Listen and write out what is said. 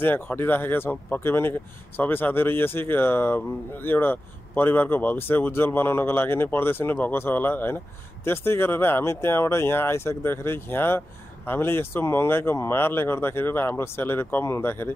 यहाँ खटिराखेका छौँ। पक्कै पनि सबै साथीहरू यसै एउटा परिवारको भविष्य उज्जवल बनाउनको लागि नै परदेशिनु भएको छ होला, होइन? त्यस्तै गरेर हामी त्यहाँबाट यहाँ आइसक्दाखेरि यहाँ हामीले यस्तो महँगाइको मारले गर्दाखेरि र हाम्रो स्यालेरी कम हुँदाखेरि।